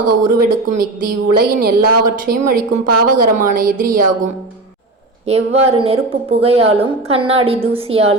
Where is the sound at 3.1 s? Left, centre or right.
Right.